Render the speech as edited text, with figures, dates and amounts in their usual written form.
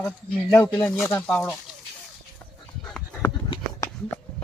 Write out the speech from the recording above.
મિલાવ પેલા ન્યા તને પાવડો.